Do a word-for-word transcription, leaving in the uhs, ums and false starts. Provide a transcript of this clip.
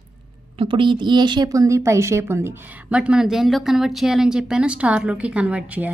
ఇప్పుడు ఇది ఏ షేప్ ఉంది? పై షేప్ ఉంది. బట్ మనం దేనిలో కన్వర్ట్ చేయాలని చెప్పాను? స్టార్లోకి కన్వర్ట్ చేయాలి.